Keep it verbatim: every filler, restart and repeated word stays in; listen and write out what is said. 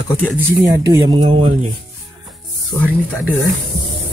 Kalau tidak di sini ada yang mengawalnya. So hari ni tak ada eh.